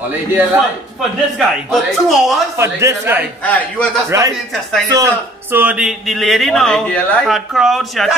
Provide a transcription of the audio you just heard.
For this guy. For 2 hours? For this guy. Hey, you want to stop the intestine yourself. So the lady now had crowd, she had